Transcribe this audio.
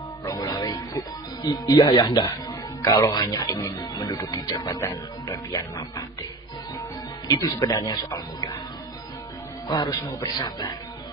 Ronggolawe. Iya, Ayahanda. Kalau hanya ingin menduduki jabatan Repian Mapate, itu sebenarnya soal mudah. Kau harus mau bersabar.